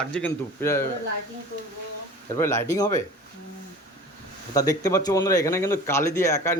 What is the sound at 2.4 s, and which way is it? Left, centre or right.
Speech, centre.